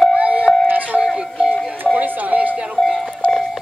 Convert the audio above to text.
これさ、してやろうか。